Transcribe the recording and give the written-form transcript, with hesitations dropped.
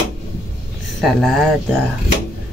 Salade.